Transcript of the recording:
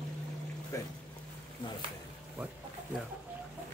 Betty, not a fan. What? Yeah.